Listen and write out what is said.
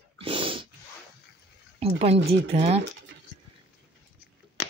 Бандиты, а.